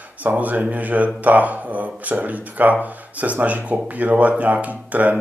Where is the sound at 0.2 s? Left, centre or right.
Right.